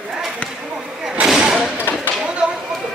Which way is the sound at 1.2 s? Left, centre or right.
Centre.